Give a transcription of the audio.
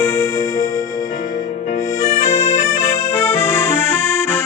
(no speech)